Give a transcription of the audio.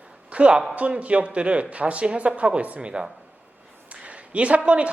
그 아픈 기억들을 다시 해석하고 있습니다. 이 사건이.